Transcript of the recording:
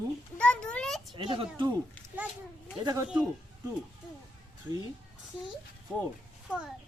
এই দেখো 2, এই দেখো 2 2 3 4। 4।